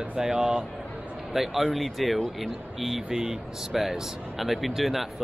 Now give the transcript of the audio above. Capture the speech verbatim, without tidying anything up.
They are, they only deal in E V spares, and they've been doing that for